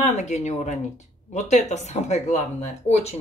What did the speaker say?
На ноги не уронить. Вот это самое главное. Очень.